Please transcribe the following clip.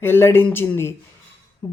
వెల్లడించింది.